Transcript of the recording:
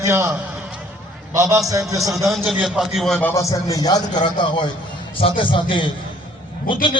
ત્યાં બાબા સાહેબને શ્રદ્ધાંજલિ અપાતી હોય, બાબા સાહેબને યાદ કરાતા હોય, સાથે સાથે બુદ્ધને.